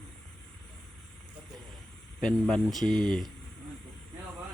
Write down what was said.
เป็นบัญชี